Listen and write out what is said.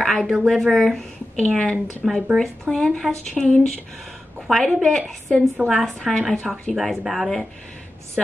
I deliver, and my birth plan has changed quite a bit since the last time I talked to you guys about it.